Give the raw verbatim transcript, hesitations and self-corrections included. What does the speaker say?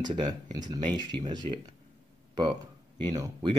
Into the into the mainstream as yet. But you know, we're